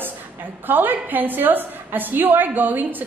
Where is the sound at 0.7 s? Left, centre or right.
Right.